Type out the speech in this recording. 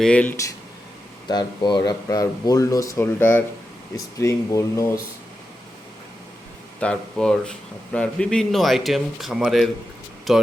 Belt, তারপর আপনার bullnose holder, spring bullnose, তারপর আপনার বিভিন্ন আইটেম খামারের।